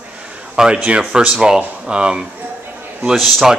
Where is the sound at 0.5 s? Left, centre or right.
Centre.